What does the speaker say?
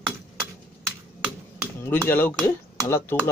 முடிஞ்ச அளவுக்கு நல்லா தூளாக.